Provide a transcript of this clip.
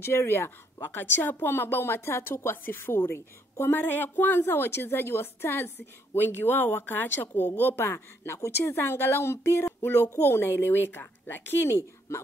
Nigeria wakachapwa mabao 3-0. Kwa mara ya kwanza wachezaji wa Stars wengi wao wakaacha kuogopa na kucheza angalau mpira uliokuwa unaeleweka, lakini.